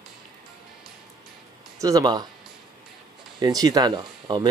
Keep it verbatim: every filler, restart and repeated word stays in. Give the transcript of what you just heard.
这是什么？元气弹哦，哦没。